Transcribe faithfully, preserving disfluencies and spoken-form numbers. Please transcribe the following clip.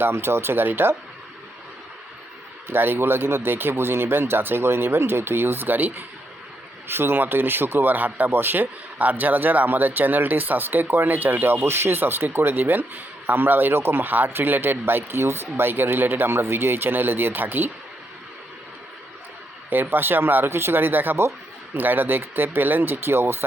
দাম চাওয়া হচ্ছে গাড়িটা। গাড়িগুলো কিন্তু দেখে বুঝে নেবেন, যাচাই করে নেবেন, যেহেতু ইউজ গাড়ি। শুধুমাত্র কিন্তু শুক্রবার হাটটা বসে। আর যারা যারা আমাদের চ্যানেলটি সাবস্ক্রাইব করেনি, চ্যানেলটি অবশ্যই সাবস্ক্রাইব করে দিবেন। আমরা এরকম হাট related bike, use বাইকের রিলেটেড আমরা ভিডিও এই চ্যানেলে দিয়ে থাকি। এর পাশে আমরা আরও কিছু গাড়ি দেখাবো। গাড়িটা দেখতে পেলেন যে কী অবস্থা।